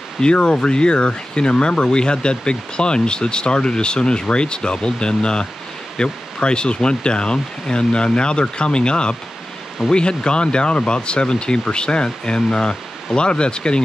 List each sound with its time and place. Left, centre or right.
0.2 s speech: left